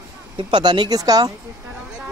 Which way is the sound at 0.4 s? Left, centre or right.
Right.